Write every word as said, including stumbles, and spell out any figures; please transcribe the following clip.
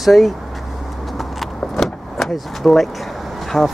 See, has black half.